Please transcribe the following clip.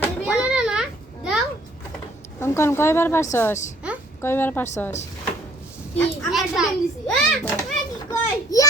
15 না দাও। অঙ্কন, কয়বার পারছস? হ্যাঁ? কয়বার পারছস? কি? একবার। কি কই?